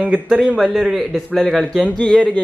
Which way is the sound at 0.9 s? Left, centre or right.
Centre.